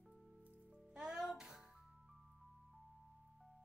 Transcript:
Help!